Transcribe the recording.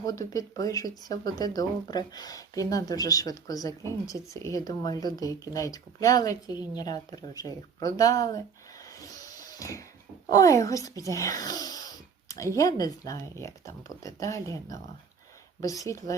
Угоду підпишуть, все буде добре. Війна дуже швидко закінчиться. І я думаю, люди, які навіть купляли ці генератори, вже їх продали. Ой, господи, я не знаю, як там буде далі, але без світла.